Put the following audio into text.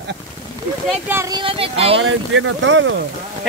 Desde arriba me caí. Ahora entiendo todo.